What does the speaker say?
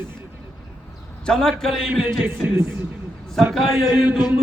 Çanakkale'yi bileceksiniz. Sakarya'yı, Dumlu.